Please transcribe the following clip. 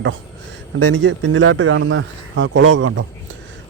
കേട്ടോ. എന്നിട്ട് എനിക്ക് പിന്നിലായിട്ട് കാണുന്ന ആ കുളമൊക്കെ കണ്ടോ?